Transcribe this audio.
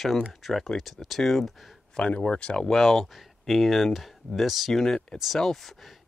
Them directly to the tube. Find it works out well. And this unit itself